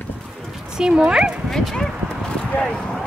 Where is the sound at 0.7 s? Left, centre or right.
Centre.